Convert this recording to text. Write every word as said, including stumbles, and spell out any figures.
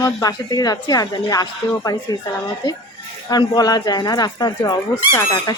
বাসা থেকে যাচ্ছি, আর জানি আসতেও পারি সেই সালামতে, কারণ বলা যায় না রাস্তার যে অবস্থা ঢাকা।